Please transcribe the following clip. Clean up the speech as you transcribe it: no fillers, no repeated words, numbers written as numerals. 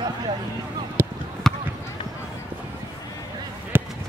Hacia ahí.